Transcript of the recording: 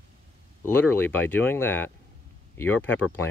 Literally, by doing that, your pepper plant